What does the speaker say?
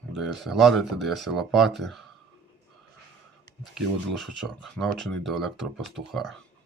Дає се гладити, дає се лапати. Такий от лошачок, навчений до електропастуха.